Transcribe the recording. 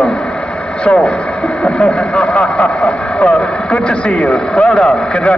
Solved. Well, good to see you. Well done. Congratulations.